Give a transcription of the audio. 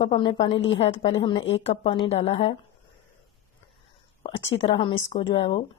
Cup हमने पानी लिया है तो पहले हमने 1 कप पानी डाला है। अच्छी तरह हम इसको जो है वो।